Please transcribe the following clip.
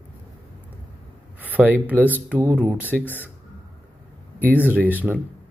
5 plus 2 root 6 is rational.